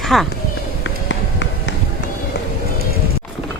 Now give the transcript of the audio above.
ค่ะ